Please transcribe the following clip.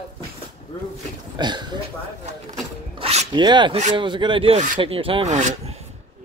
Yeah, I think that was a good idea, taking your time on it.